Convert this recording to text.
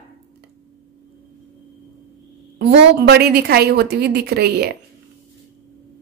वो बड़ी दिखाई होती हुई दिख रही है।